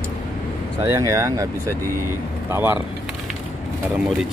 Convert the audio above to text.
Sayang ya, nggak bisa ditawar karena mau.